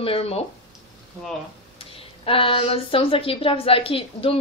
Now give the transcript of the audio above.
Meu irmão. Olá. Nós estamos aqui para avisar que domingo.